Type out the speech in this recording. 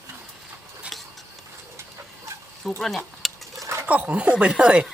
สุกแล้วเนี่ย ก็ของกูไปเลย